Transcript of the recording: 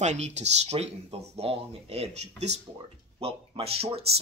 I need to straighten the long edge of this board? Well, my short